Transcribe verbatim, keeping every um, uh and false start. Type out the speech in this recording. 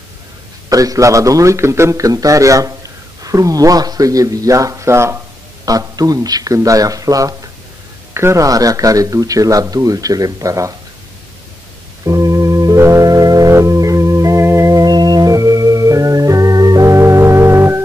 Spre slava Domnului cântăm cântarea Frumoasă e viața atunci când ai aflat cărarea care duce la dulcele împărat.